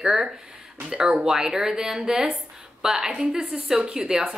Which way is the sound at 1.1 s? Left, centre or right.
Centre.